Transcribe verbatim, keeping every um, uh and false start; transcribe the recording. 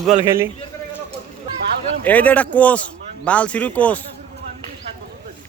Football খেলি। এই যে এটা কোচ, বালসিরু কোচ।